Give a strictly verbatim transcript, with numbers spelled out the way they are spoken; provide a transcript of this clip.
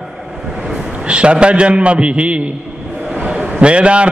శతజన్మభిః వేదార్థ.